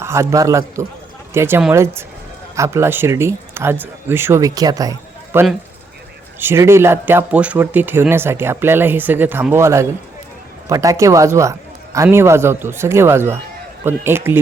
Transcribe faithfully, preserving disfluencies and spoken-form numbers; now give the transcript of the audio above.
हातभार लागतो. त्याच्यामुळेच आपला शिर्डी आज विश्वविख्यात आहे. पण शिर्डीला त्या पोस्टवरती ठेवण्यासाठी आपल्याला हे सगळं थांबवावं लागेल. फटाके वाजवा, आम्ही वाजवतो, सगळे वाजवा, पण एक.